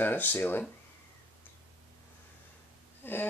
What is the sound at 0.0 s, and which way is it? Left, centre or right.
Speech, left.